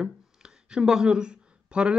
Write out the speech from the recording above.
Şimdi bakıyoruz. Paralel.